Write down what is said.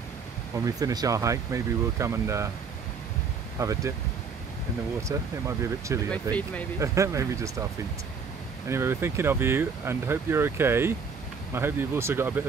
When we finish our hike, maybe we'll come and have a dip in the water. It might be a bit chilly, I think. Feet, maybe. Maybe just our feet. Anyway, we're thinking of you and hope you're okay. I hope you've also got a bit of